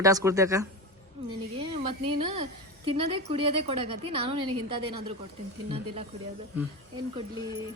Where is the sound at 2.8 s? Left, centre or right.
Centre.